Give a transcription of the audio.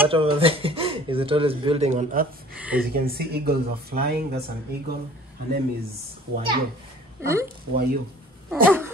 That over there is the tallest building on earth. As you can see, eagles are flying. That's an eagle. Her name is Wayo. Wayo.